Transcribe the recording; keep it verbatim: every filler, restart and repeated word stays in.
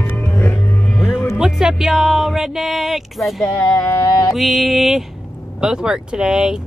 What's up, y'all? Rednecks. Redneck. We both work today.